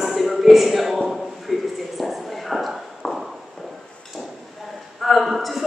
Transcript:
They were basing it on previous data sets that they had. To